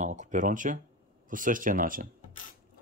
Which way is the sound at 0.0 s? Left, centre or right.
Right.